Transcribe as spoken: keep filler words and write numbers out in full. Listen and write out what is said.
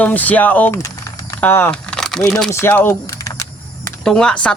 Siya og ah moinom siya og tunga sa.